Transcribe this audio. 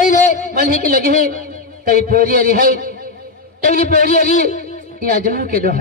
मन ही के लगे है कई पोरी अरी है, कई पोरी अरी या जन्म के दो।